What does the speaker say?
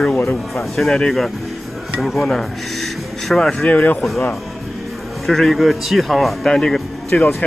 是我的午饭。现在这个怎么说呢？吃饭时间有点混乱啊。这是一个鸡汤啊，但这道菜。